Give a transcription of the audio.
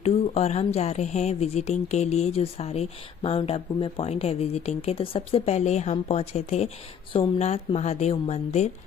2 और हम जा रहे हैं विजिटिंग के लिए, जो सारे माउंट आबू में पॉइंट है विजिटिंग के। तो सबसे पहले हम पहुंचे थे सोमनाथ महादेव मंदिर।